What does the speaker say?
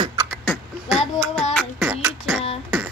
Rebel about a teacher.